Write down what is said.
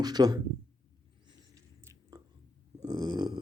Що.